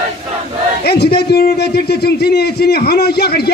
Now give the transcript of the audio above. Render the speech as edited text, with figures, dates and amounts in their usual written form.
NC Debbarma chwng chini hano yakarya.